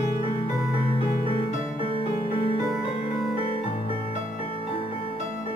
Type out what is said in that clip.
(no speech)